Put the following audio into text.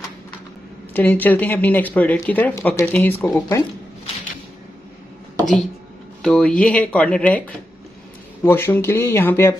चलिए चलते हैं अपनी नेक्स्ट प्रोडक्ट की तरफ और करते हैं इसको ओपन। जी, तो ये है corner rack washroom के लिए। यहाँ पे आप